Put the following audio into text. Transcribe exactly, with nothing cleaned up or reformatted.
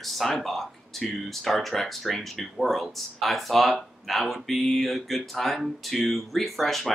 Sybok to Star Trek Strange New Worlds, I thought now would be a good time to refresh my